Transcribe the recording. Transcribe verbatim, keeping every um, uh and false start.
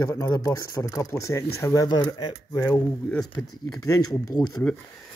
Give it another burst for a couple of seconds. However, it will, you could potentially blow through it.